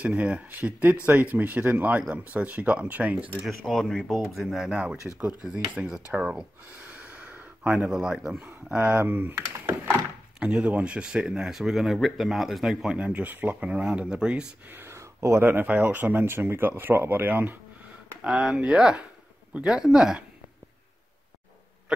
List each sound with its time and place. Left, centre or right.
0.0 s speech: centre
3.3 s speech: centre
6.9 s a sound: centre
7.8 s speech: centre
12.9 s speech: centre
14.7 s a sound: right
15.0 s a sound: right
15.4 s speech: right
18.2 s speech: centre